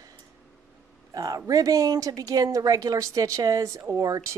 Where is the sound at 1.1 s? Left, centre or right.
Right.